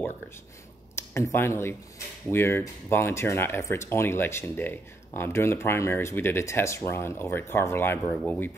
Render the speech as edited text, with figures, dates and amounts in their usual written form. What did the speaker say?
Workers. And finally, we're volunteering our efforts on election day. During the primaries, we did a test run over at Carver Library where we